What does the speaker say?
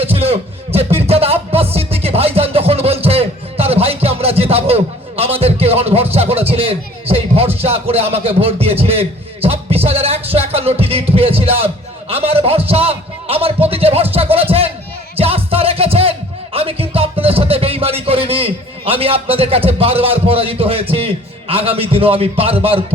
ছিল যে পীরজাদা আব্বাস সিদ্দিকী ভাইজান যখন বলছে তার ভাইকে আমরা জেতাবো, আমাদেরকে যখন ভরসা করেছিলেন, সেই ভরসা করে আমাকে ভোট দিয়েছিলেন। 26,151টি লিড পেয়েছিলাম। আমার ভরসা, আমার প্রতি যে ভরসা করেছেন, যে আস্থা রেখেছেন, আমি কিন্তু আপনাদের সাথে বেইমানি করিনি। আমি আপনাদের কাছে বারবার পরাজিত হয়েছি, আগামী দিনও আমি বারবার।